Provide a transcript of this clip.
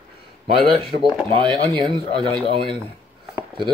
My onions are going to go in to